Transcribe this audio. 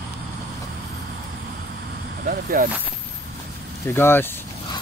Ada pian. Oke guys.